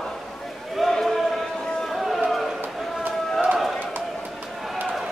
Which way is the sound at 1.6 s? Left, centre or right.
Centre.